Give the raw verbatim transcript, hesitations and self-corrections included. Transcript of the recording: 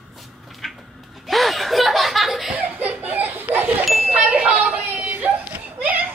Happy Halloween!